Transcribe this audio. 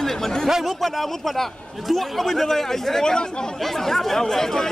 Kai, mun faɗa, mun faɗa duk abin da zai yi.